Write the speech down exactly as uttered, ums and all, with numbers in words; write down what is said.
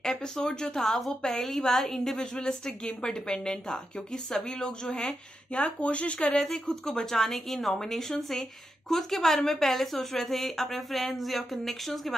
Episode जो था वो पहली बार इंडिविजुअलिस्टिक गेम पर डिपेंडेंट था, क्योंकि सभी लोग जो हैं यहाँ कोशिश कर रहे थे खुद को बचाने की नॉमिनेशन से, खुद के बारे में पहले सोच रहे थे, अपने फ्रेंड्स या कनेक्शंस के।